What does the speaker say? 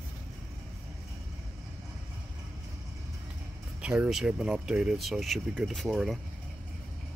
Tires have been updated, so it should be good to Florida.